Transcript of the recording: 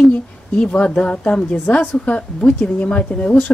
И вода. Там, где засуха, будьте внимательны. Лучше